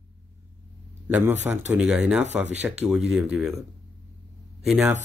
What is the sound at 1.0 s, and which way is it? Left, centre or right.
A man's voice, centre.